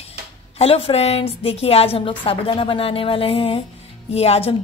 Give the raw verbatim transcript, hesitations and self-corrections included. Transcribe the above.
Hello friends, देखिए आज हम लोग साबूदाना बनाने वाले हैं। ये आज हम।